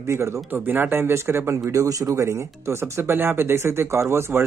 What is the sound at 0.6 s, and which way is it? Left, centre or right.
Speech, right.